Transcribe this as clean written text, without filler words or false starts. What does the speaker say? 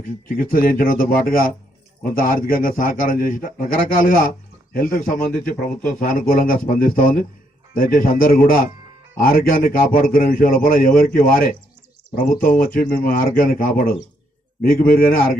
చికిత్స చేయించడంతో పాటుగా కొంత ఆర్థికంగా సహకారం చేసి రకరకాలుగా హెల్త్కి సంబంధించి ప్రభుత్వం సానుకూలంగా స్పందిస్తూ ఉంది. దయచేసి అందరూ కూడా ఆరోగ్యాన్ని కాపాడుకునే విషయంలో కూడా ఎవరికి వారే, ప్రభుత్వం వచ్చి మేము ఆరోగ్యాన్ని కాపాడదు, మీకు మీరుగానే ఆరోగ్యం.